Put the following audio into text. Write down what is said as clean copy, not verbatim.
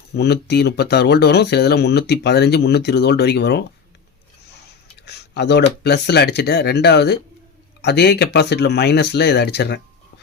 336 volt வரும். சில இதில் 315, 320 வோல்ட் வரைக்கும் வரும். அதோட ப்ளஸில் அடிச்சிட்டேன். ரெண்டாவது அதே கெப்பாசிட்டியில் மைனஸில் இதை அடிச்சிடுறேன்.